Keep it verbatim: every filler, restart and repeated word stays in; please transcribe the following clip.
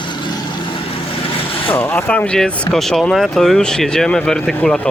No, a tam, gdzie jest skoszone, to już jedziemy wertykulatorem.